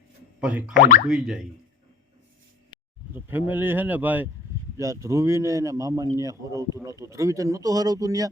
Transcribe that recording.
પછી ખાઈને સૂઈ જાય. તો ફેમિલી છે ને ભાઈ, જ્યાં ધ્રુવીને એના મામાને ત્યાં હોરવતું નહોતું. ધ્રુવી તને નહોતું હરવતું ત્યાં?